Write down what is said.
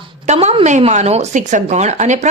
તમામ મહેમાનો, શિક્ષકગણ અને